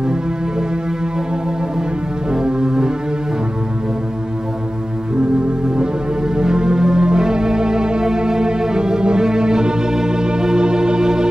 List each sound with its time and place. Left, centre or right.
2.3 s music: right
5.8 s music: right